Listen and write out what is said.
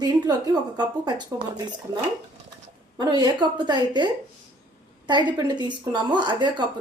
దీంట్లోకి ఒక కప్పు పచ్చి కొబ్బరి తీసుకుందాం. మనం ఏ కప్పుతో అయితే తైదపిండి తీసుకున్నామో అదే కప్పు.